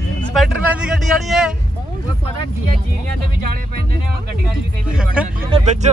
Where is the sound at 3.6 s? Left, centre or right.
Right.